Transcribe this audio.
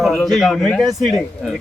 जे humic acid आहे.